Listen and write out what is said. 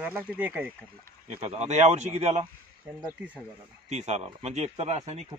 लागते ते एका एकरला. 1000. आता या वर्षी किती आला? यंदा 30,000 आला. 30,000 आला. म्हणजे एकतर रासायनिक खत.